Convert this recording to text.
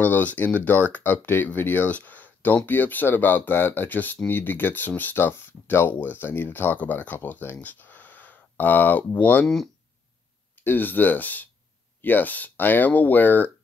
One of those in the dark update videos. Don't be upset about that. I just need to get some stuff dealt with. I need to talk about a couple of things. One is this. Yes, I am aware.